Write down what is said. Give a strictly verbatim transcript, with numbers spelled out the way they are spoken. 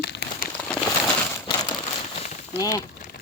นี่